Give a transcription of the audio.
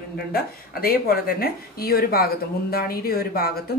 ഉണ്ട്. അതേപോലെ തന്നെ ഈ ഒരു ഭാഗത്ത് മുന്താണിയുടെ ഒരു ഭാഗത്ത്.